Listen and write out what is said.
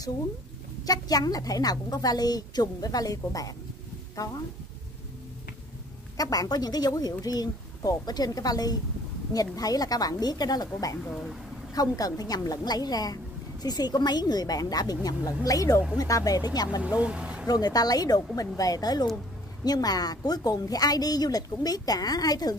Xuống chắc chắn là thể nào cũng có vali trùng với vali của bạn. Có. Các bạn có những cái dấu hiệu riêng cột ở trên cái vali, nhìn thấy là các bạn biết cái đó là của bạn rồi, không cần phải nhầm lẫn lấy ra. CC có mấy người bạn đã bị nhầm lẫn lấy đồ của người ta về tới nhà mình luôn, rồi người ta lấy đồ của mình về tới luôn. Nhưng mà cuối cùng thì ai đi du lịch cũng biết cả, ai thường.